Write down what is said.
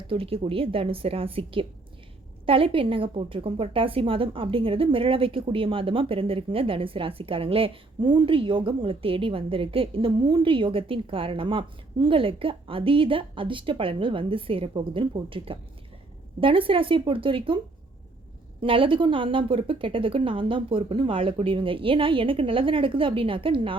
துடிக்கக்கூடிய தனுசு ராசிக்கு தலைப்பு என்னங்க போட்டிருக்கோம்? புரட்டாசி மாதம் அப்படிங்கிறது மிரள வைக்கக்கூடிய மாதமாக பிறந்திருக்குங்க தனுசு ராசிக்காரங்களே. 3 யோகம் உங்களை தேடி வந்திருக்கு. இந்த 3 யோகத்தின் காரணமாக உங்களுக்கு அதீத அதிர்ஷ்ட பலன்கள் வந்து சேரப்போகுதுன்னு போட்டிருக்கேன். தனுசு ராசியை பொறுத்த வரைக்கும் நல்லதுக்கும் நான் தான் பொறுப்பு, கெட்டதுக்கும் நான் தான் பொறுப்புன்னு வாழக்கூடியவங்க. ஏன்னா எனக்கு நல்லது நடக்குது அப்படின்னாக்க நான்